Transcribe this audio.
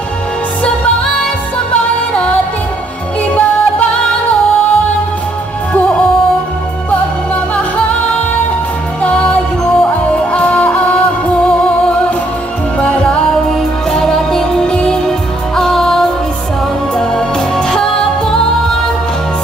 Sabay-sabay natin ibabangon, buong pagmamahal, tayo ay aahon. Marawi darating din ang isang dapit hapon.